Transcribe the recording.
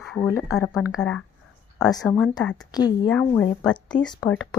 फूल अर्पण करा. असं म्हणतात की यामुळे 32 पट.